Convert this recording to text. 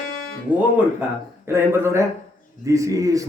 Homework ಎಲ್ಲ ಏನು ಬರ್ದವ್ರೆ? This is.